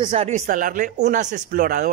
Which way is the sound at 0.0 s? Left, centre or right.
Right.